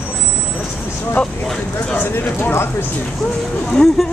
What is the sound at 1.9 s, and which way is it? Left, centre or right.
Clip-clop, left.